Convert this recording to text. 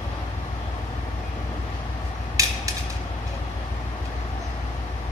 (no speech)